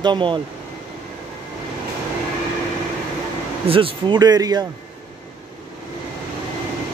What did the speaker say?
The mall. This is food area.